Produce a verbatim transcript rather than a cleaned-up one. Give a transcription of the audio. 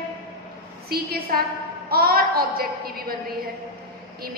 सी के साथ और ऑब्जेक्ट की भी बन रही है।